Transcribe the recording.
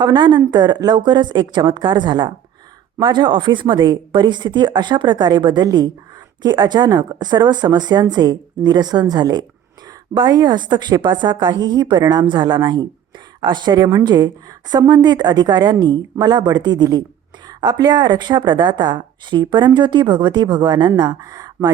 हवनानंतर लवकरच एक चमत्कार झाला. माझ्या ऑफिसमध्ये परिस्थिती अशा प्रकारे बदलली की अचानक सर्व समस्यांचे निरसन झाले. बाह्य हस्तक्षेपाचा काहीही परिणाम झाला नाही. आश्चर्य म्हणजे संबंधित अधिकाऱ्यांनी मला बढती दिली. आपल्या रक्षाप्रदाता श्री परमज्योती भगवती भगवानांना.